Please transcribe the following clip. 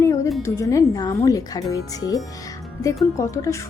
ওদের দুজনের নামও লেখা রয়েছে। দেখুন কতটা।